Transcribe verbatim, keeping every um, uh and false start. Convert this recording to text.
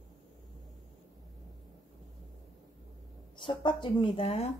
석박지입니다.